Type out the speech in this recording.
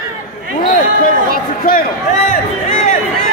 Cradle, watch your cradle.